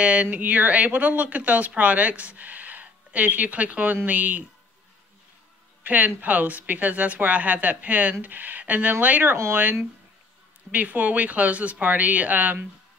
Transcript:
And you're able to look at those products if you click on the pinned post, because that's where I have that pinned. And then later on, before we close this party,